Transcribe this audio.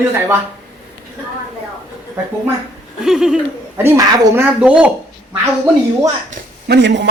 อยู่ไหนวะ ไปปลุกมา อันนี้หมาผมนะครับดู หมาผมมันหิวอ่ะ มันเห็นผม